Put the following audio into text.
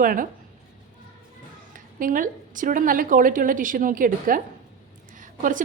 ആണ്. നിങ്ങൾ ഇച്ചിരി കൂടെ നല്ല ക്വാളിറ്റിയുള്ള ടിഷ്യൂ നോക്കി എടുക്കുക. കുറച്ച്.